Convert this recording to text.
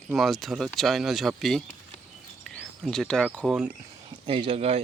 মাছ ধরার চায়না ঝাঁপি, যেটা এখন এই জায়গায়।